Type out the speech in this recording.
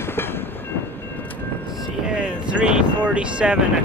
CN 347.